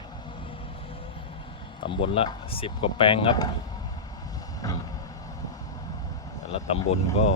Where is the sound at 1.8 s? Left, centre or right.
Left.